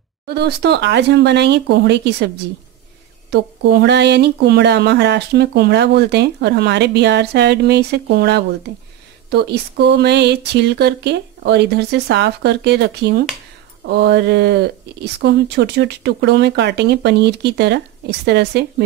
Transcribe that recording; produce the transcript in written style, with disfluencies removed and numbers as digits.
तो दोस्तों आज हम बनाएंगे कोहड़े की सब्जी। तो कोहड़ा यानी कुमड़ा, महाराष्ट्र में कुमड़ा बोलते हैं और हमारे बिहार साइड में इसे कोहड़ा बोलते हैं। तो इसको मैं ये छील करके और इधर से साफ़ करके रखी हूँ और इसको हम छोटे छोटे टुकड़ों में काटेंगे पनीर की तरह, इस तरह से।